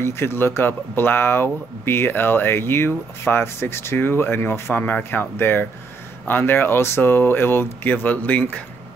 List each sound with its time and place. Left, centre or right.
0.0 s speech: left